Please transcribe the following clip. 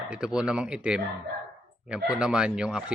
Ito po namang itim, yan po naman yung.